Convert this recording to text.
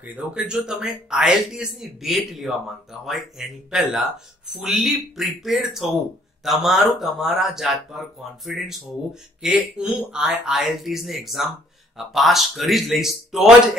કહી દઉં કે જો તમે આઈએલટીએસ ની ડેટ લેવા માંગતા હોય એની પહેલા ફૂલ્લી પ્રિપેર થવું, તમારું તમારા જાત પર કોન્ફિડન્સ હોવું કે હું આ આઈએલટીએસ ની એક્ઝામ પાસ કરી જ લઈશ તો જ.